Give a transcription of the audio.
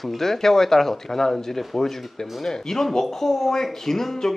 제품들 케어에 따라서 어떻게 변하는지를 보여주기 때문에 이런 워커의 기능적인.